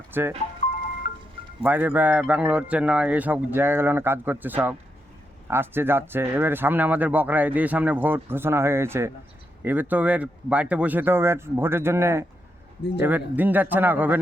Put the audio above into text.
হচ্ছে বাইরে ব্যাঙ্গালোর, চেন্নাই এইসব জায়গাগুলো কাজ করছে, সব আসছে যাচ্ছে। এবার সামনে আমাদের বকরা ঈদ, এই সামনে ভোট ঘোষণা হয়েছে। এবার তো এবার বাড়িতে বসে তো এবার ভোটের জন্যে এবার দিন যাচ্ছে না। এবার।